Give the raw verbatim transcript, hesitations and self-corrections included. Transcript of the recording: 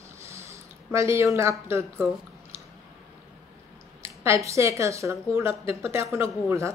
Mali yung na-upload ko. five seconds lang. Gulat din. Pati ako nagulat.